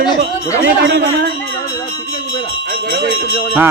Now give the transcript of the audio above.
हा.